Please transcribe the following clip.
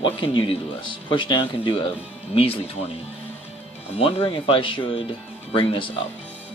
What can you do to us? Pushdown can do a measly 20. I'm wondering if I should bring this up.